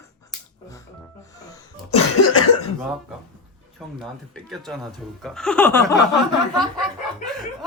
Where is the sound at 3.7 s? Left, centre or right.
Centre.